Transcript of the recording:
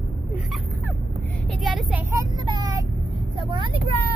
He's got to say head in the bag. So we're on the ground.